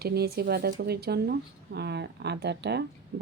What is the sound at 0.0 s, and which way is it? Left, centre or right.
Speech, right.